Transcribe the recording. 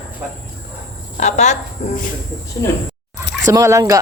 Apat? Sa mga langga.